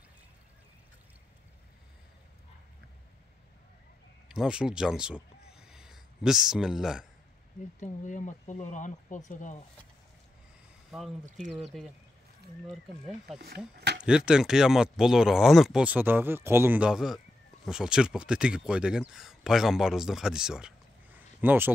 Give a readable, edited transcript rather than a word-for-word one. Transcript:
Мына ушул жан суу. Бисмилла. Эртең кыямат болору анык болсо дагы, багыңды тиге бер деген эме бар экен да, хадис. Эртең кыямат болору анык болсо дагы, колуңдагы ошол чырпыкты тигип кой деген пайгамбарыбыздын хадиси бар. Мына ошол.